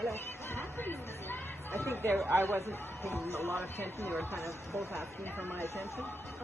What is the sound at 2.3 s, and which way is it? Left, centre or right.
Speech, right.